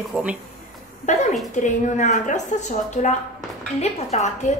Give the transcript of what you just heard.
Come? Vado a mettere in una grossa ciotola le patate.